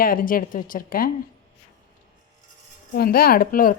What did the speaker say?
அரிஞ்சு எடுத்து வச்சுருக்கேன். இப்போ வந்து அடுப்பில் ஒரு